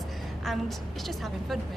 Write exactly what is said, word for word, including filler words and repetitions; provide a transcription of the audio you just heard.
And it's just having fun, really.